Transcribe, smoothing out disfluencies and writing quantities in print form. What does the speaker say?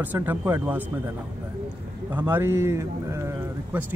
हमको एडवांस में देना होता है। तो हमारी रिक्वेस्ट।